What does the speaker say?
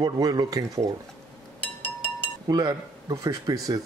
What we're looking for. We'll add the fish pieces.